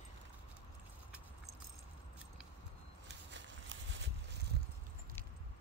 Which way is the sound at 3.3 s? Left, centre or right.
Right.